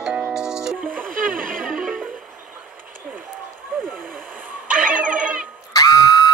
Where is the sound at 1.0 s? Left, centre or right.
Centre.